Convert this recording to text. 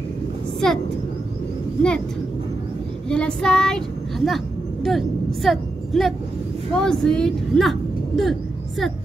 셋, 넷. The left side. 하나, 둘, 셋, 넷. Opposite. 하나, 둘, 셋.